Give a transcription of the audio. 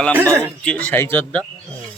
কালাম বাবু হচ্ছে সাইজদ্দা।